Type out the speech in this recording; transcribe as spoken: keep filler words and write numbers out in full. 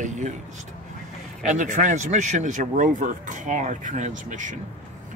They used. And the transmission is a Rover car transmission.